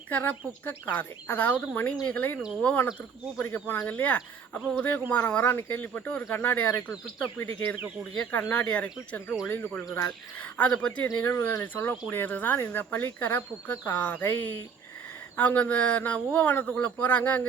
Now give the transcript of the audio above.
கரப்புக்க காதை, அதாவது மணிமேகலை உபவனத்திற்கு பூ பறிக்க போனாங்க இல்லையா? அப்போ உதயகுமாரன் வரான்னு கேள்விப்பட்டு ஒரு கண்ணாடி அறைக்குள், பித்த பீடிகை இருக்கக்கூடிய கண்ணாடி அறைக்குள் சென்று ஒளிந்து கொள்கிறாள். அதை பற்றிய நிகழ்வுகளை சொல்லக்கூடியது தான் இந்த பலிக்கர புக்க காதை. அவங்க அந்த நான் உபவனத்துக்குள்ளே போகிறாங்க. அங்கே.